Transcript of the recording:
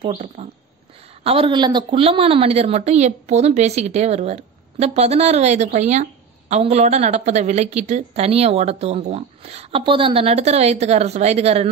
போட்டிருப்பாங்க. அவர்கள் அந்த குள்ளமான மனிதர் மட்டும் எப்போதும் பேசிக்கிட்டே வருவார். இந்த 16 வயது பையன் அவங்களோட நடப்பதை விலக்கிட்டு தனியாக ஓட துவங்குவான். அப்போது அந்த நடுத்தர வயதுக்காரர் என்ன